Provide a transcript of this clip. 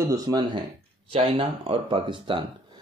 दुश्मन हैं चाइना और पाकिस्तान।